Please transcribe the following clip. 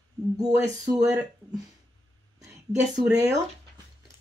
Gesureo.